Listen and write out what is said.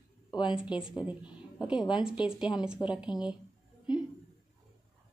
Ones place को देख, okay, ones place पे हम इसको रखेंगे।